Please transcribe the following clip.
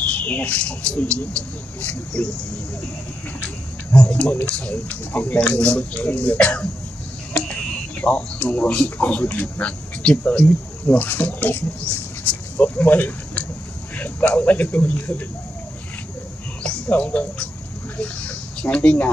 អត់តែមួយដកក្នុងរងជិបទឺ បកថ្មីដាក់ឡើងកន្ទុយខំទៅ ឆ្ងាញ់តិចណា។